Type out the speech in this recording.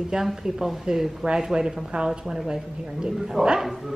Young people who graduated from college went away from here and didn't come back.